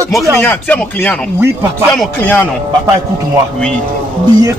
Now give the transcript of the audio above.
Mon client, tu es mon client, non? Oui, papa. Tu es mon client, non? Papa, écoute-moi. Oui. Billet.